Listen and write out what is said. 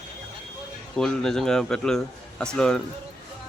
కోళ్ళు నిజంగా పెట్టలు అసలు.